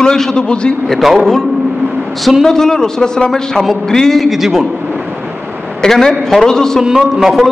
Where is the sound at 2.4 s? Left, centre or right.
Centre.